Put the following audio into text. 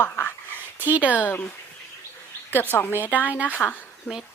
ว่าที่เดิม เกือบ 2 เมตรได้นะคะ เมตร